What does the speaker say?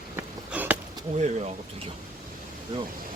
왜요? 갑자기요? 왜요?